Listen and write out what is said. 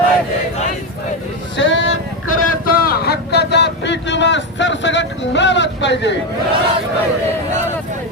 शेतकऱ्याचा हक्काचा पीक विमा सरसकट मिळालाच पाहिजे.